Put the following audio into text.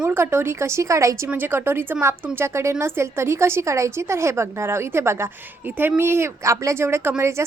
मूळ कटोरी कशी काढायची, म्हणजे कटोरीचं माप तुमच्याकडे नसेल तरी कशी काढायची, तर हे बघणार आहोत. इथे बघा, इथे मी हे आपल्या जेवढे कमरेच्या.